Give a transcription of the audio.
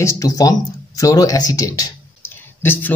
to form fluoroacetate. This